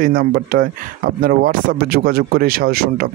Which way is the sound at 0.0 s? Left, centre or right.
Right.